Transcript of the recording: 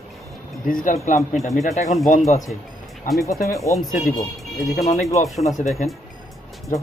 Digital clamp metre, মিটারটা এখন বন্ধ আছে। আমি প্রথমে ওমসে দিব। এই যেখানে অনেকগুলো অপশন আছে দেখেন। যখন